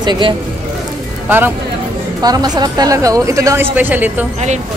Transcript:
Sige. Parang masarap talaga. Oh. Ito daw ang special ito. Alin po?